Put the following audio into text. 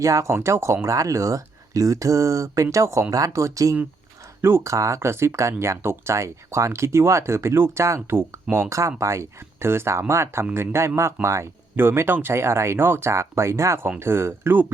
ยาของเจ้าของร้านเหรอ หรือเธอเป็นเจ้าของร้านตัวจริง ลูกค้ากระซิบกันอย่างตกใจ ความคิดที่ว่าเธอเป็นลูกจ้างถูกมองข้ามไป เธอสามารถทำเงินได้มากมาย โดยไม่ต้องใช้อะไรนอกจากใบหน้าของเธอรูป